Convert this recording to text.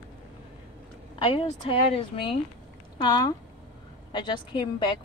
Are you as tired as me? Huh? I just came back.